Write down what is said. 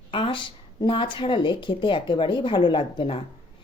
আঁশ না ছাড়ালে খেতে একেবারেই ভালো লাগবে না।